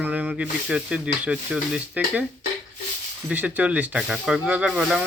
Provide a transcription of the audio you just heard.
মুরগি বিক্রি হচ্ছে 240 থেকে 240 টাকা। কক্সবাজার ব্রয়লার।